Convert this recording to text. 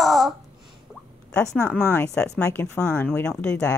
That's not nice. That's making fun. We don't do that.